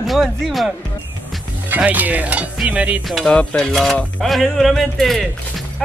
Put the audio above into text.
No, encima. Ay, así merito. Tópelo. Baje duramente.